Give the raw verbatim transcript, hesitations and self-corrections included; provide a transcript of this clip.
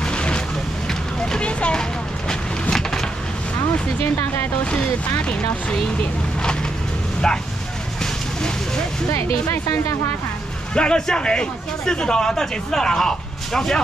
这边谁？然后时间大概都是八点到十一点。来。对，礼拜三在花坛。来个象雷，狮子头啊，大姐知道了哈。两千。